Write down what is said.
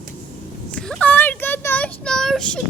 Arkadaşlar şu